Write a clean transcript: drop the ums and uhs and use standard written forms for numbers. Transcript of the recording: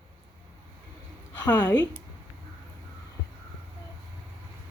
Hi.